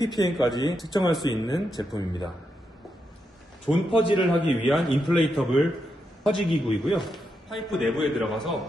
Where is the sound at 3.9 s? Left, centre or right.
Centre.